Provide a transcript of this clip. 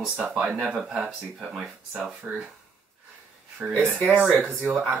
Stuff, but I never purposely put myself through It's scarier because you're